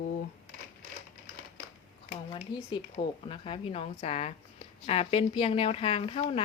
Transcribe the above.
ของวันที่ 16 นะคะ พี่น้องจ๋า เป็นเพียงแนวทางเท่านั้น